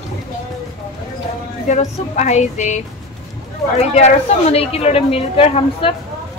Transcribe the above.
Etia aro sob ahi ase. Aru etia aro sob manu ekelogte milkar hum sab.